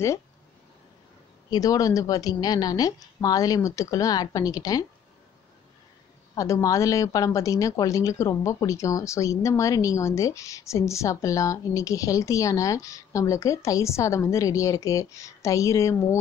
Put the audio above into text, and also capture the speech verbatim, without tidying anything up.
இதோடு வந்து பார்த்திங்கன்னா நான் மாதுளை முத்துக்களும் ஆட் பண்ணிக்கிட்டேன். அது மாதுளை பழம் பார்த்திங்கன்னா குழந்தைங்களுக்கு ரொம்ப பிடிக்கும். ஸோ இந்த மாதிரி நீங்கள் வந்து செஞ்சு சாப்பிட்லாம். இன்றைக்கி ஹெல்த்தியான நம்மளுக்கு தயிர் சாதம் வந்து ரெடியாக இருக்குது. தயிர், மோர்.